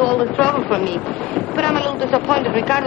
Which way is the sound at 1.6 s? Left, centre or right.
Centre.